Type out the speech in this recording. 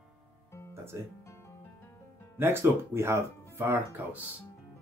That's it. Next up, we have Varkaus.